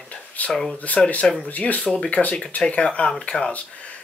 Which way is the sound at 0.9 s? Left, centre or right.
Left.